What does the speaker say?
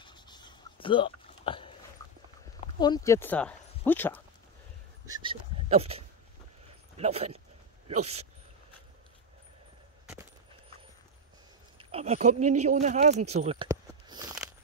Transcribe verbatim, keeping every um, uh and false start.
So. Und jetzt da. Hutscha. Lauft. Laufen. Los. Aber kommt mir nicht ohne Hasen zurück.